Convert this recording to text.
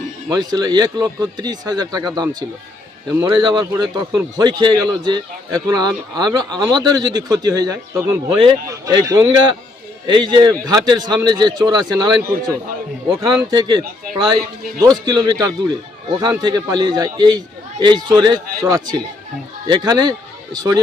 মহিষ ছিল, 1,30,000 টাকা দাম ছিল। মরে যাওয়ার পরে তখন ভয় খেয়ে গেল যে এখন আমাদের যদি ক্ষতি হয়ে যায়, তখন ভয়ে এই গঙ্গা এই যে ঘাটের সামনে যে চোর আছে নারায়ণপুর চোর, ওখান থেকে প্রায় 10 কিলোমিটার দূরে ওখান থেকে পালিয়ে যায়। এই চোরে চোরাচ্ছিল এখানে। শনি।